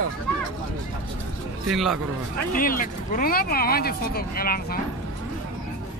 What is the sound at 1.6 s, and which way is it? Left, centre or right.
Speech, centre.